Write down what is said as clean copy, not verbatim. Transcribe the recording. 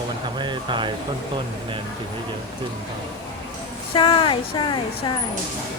มันทำให้ตายต้นๆคะแนนถึงได้เยอะขึ้นครับ ใช่ใช่ใช่